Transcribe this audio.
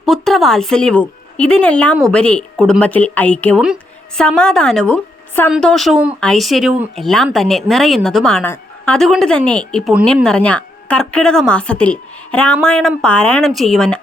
പുത്രവാത്സല്യവും ഇതിനെല്ലാം ഉപരി കുടുംബത്തിൽ ഐക്യവും സമാധാനവും സന്തോഷവും ഐശ്വര്യവും എല്ലാം തന്നെ നിറയുന്നതുമാണ്. അതുകൊണ്ട് തന്നെ ഈ പുണ്യം നിറഞ്ഞ കർക്കിടക മാസത്തിൽ രാമായണം പാരായണം ചെയ്യുവാൻ